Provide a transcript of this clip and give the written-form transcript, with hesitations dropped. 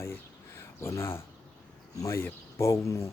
Вона має повну.